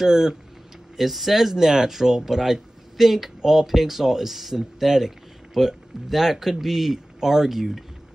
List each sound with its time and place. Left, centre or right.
0.0 s speech: centre
0.9 s speech: centre